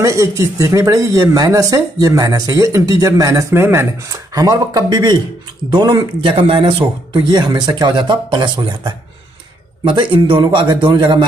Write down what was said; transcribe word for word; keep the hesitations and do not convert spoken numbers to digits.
हमें एक चीज देखनी पड़ेगी, ये माइनस है, ये माइनस है, ये इंटीजर माइनस में है माइनस। हमारे पास कभी भी दोनों जगह माइनस हो तो ये हमेशा क्या हो जाता है, प्लस हो जाता है। मतलब इन दोनों को अगर दोनों जगह।